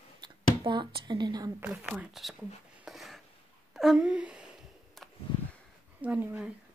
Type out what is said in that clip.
That and an amplifier to school. Anyway.